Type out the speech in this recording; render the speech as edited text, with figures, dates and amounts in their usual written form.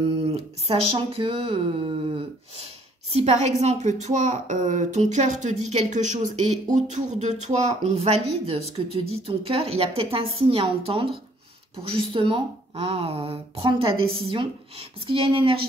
Sachant que si par exemple, toi, ton cœur te dit quelque chose et autour de toi, on valide ce que te dit ton cœur, il y a peut-être un signe à entendre pour justement, hein, prendre ta décision. Parce qu'il y a une énergie.